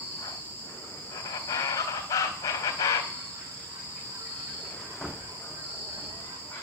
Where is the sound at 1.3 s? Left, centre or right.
Left.